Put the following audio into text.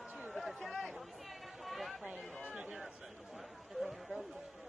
Too, because sometimes they're playing 2 games. They're playing the girls' game.